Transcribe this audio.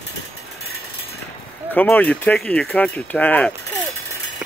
Come on, you're taking your country time.